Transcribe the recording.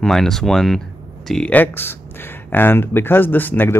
minus 1 dx. And because this negative